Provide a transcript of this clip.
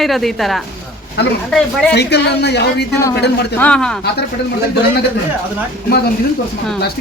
ಇರೋದು ಈ ತರ. ಅಲ್ಲ, ಸೈಕಲ್ ಅನ್ನ ಯಾವ ರೀತಿ ನಾವು ಪೆಡಲ್ ಮಾಡ್ತೇವೆ, ಆ ತರ ಪೆಡಲ್ ಮಾಡಿದ್ರೆ ಇದು ರನ್ ಆಗುತ್ತೆ ಮೇಡಮ್. ಅಮ್ಮ, ಅದೊಂದು ಇದನ್ನ ತೋರಿಸ್ ಪ್ಲಾಸ್ಟಿಕ್.